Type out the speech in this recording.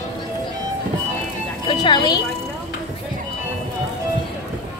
Coach Charlene?